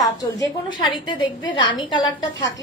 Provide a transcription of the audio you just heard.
আঁচল। যে কোনো শাড়িতে দেখবে রানী কালারটা থাকলে।